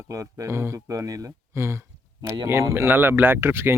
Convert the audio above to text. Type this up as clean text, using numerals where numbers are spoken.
క్లోర్ప్లేట్, fipronil. నల్ల black ట్రిప్స్కి ఏం?